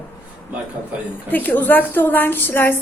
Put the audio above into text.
Merkantalya'nın Peki uzakta olan kişiler.